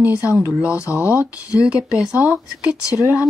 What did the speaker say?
이상 눌러서 길게 빼서 스케치를 합니다.